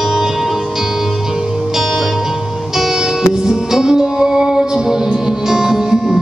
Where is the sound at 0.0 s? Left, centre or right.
Centre.